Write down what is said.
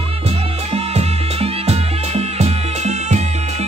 (no speech)